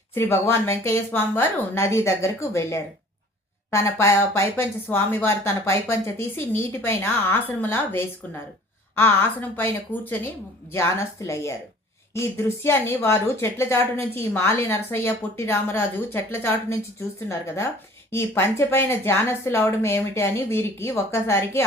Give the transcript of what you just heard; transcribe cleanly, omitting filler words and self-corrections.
శ్రీ భగవాన్ వెంకయ్య స్వామి వారు నది దగ్గరకు వెళ్ళారు. తన పైపంచ స్వామివారు తన పైపంచ తీసి నీటిపైన ఆసనములా వేసుకున్నారు. ఆ ఆసనం పైన కూర్చొని ధ్యానస్థులయ్యారు. ఈ దృశ్యాన్ని వారు చెట్ల చాటు నుంచి, ఈ మాలి నరసయ్య, పొట్టి రామరాజు చెట్ల చాటు నుంచి చూస్తున్నారు కదా, ఈ పంచె పైన ధ్యానస్థులు అవడం ఏమిటి అని వీరికి ఒక్కసారికి.